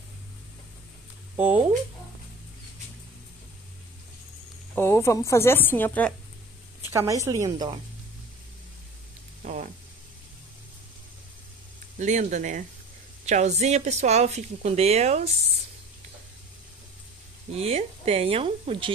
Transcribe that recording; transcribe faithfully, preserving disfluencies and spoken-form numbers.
Ou, ou vamos fazer assim, ó, pra ficar mais lindo, ó. Ó. Lindo, né? Tchauzinho, pessoal. Fiquem com Deus. E tenham o dia.